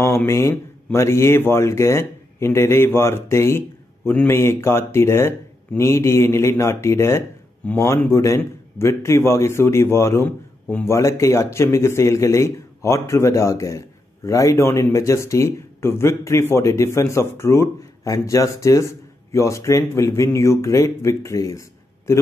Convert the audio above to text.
ஆமேன். மரியே வாழ்க. என்ற இறை வார்த்தை உண்மையை காத்திட, நீதியை நிலைநாட்டிட, மாண்புடன் வெற்றி வாகை சூடி வாரும். உம் வலக்கை அச்சமிகு செயல்களை ஆற்றுவதாக. Ride on in majesty to victory for the defense of truth and justice. Your strength will win you great victories.